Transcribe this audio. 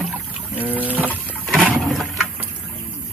เออ